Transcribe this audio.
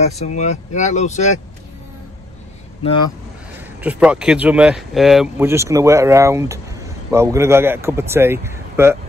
Somewhere. You right, Lucy? No. Just brought kids with me. We're just going to wait around. Well, we're going to go get a cup of tea, but